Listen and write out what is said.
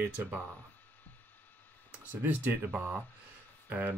Databar. So this data bar